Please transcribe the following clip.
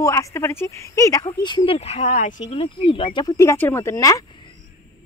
আসতে পেরেছি। এই দেখো কি সুন্দর ঘাস, এগুলো কি লজ্জাপতি গাছের মতন না?